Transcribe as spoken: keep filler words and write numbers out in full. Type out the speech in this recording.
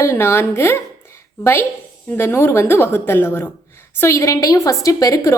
நான்கு பை இந்த நூறு வந்து வகுத்தல்ல வரும். ஸோ இது ரெண்டையும் ஃபஸ்ட்டு பெருக்கிறோம்.